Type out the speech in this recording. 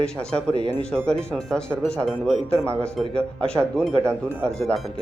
हसापुरे यांनी सहकारी संस्था सर्वसाधारण व इतर मागासवर्ग अशा दोन गटांतून अर्ज दाखल केला.